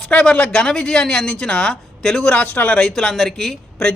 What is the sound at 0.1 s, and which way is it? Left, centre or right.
Speech, centre.